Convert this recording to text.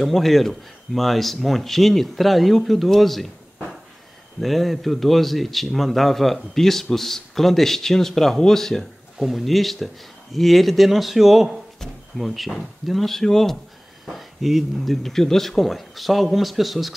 Morreram, mas Montini traiu Pio XII. Né? Pio XII mandava bispos clandestinos para a Rússia comunista e ele denunciou Montini, denunciou. E Pio XII ficou só algumas pessoas que